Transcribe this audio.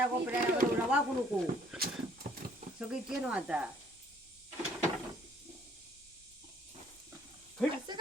Sogitieno ata.